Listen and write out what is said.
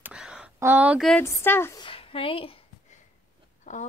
All good stuff, right? All